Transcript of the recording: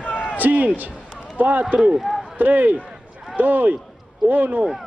5, 4, 3, 2, 1.